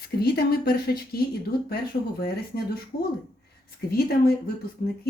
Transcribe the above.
З квітами першачки йдуть 1 вересня до школи. З квітами випускники.